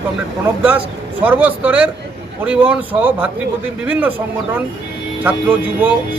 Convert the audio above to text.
comrade Pranab Das, সর্বস্তরের পরিবহন সহ ভাতৃপ্রতিম বিভিন্ন সংগঠন, ছাত্র, যুব,